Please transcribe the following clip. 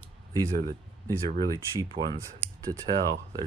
These are really cheap ones to tell.